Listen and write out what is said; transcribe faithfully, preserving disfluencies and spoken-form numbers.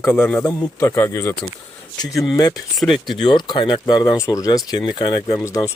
Bankalarına da mutlaka göz atın. Çünkü M E B sürekli diyor, kaynaklardan soracağız. Kendi kaynaklarımızdan.